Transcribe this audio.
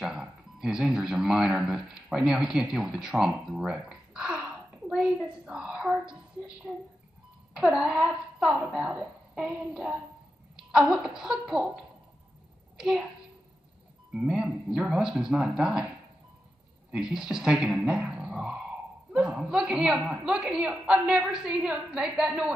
Shock. His injuries are minor, but right now he can't deal with the trauma of the wreck. Oh, Lee, this is a hard decision. But I have thought about it, and I want the plug pulled. Yeah. Ma'am, your husband's not dying. He's just taking a nap. No, Look at him. Look at him. I've never seen him make that noise.